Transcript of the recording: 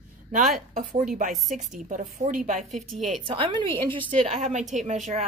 Not a 40 by 60, but a 40 by 58. So I'm going to be interested. I have my tape measure.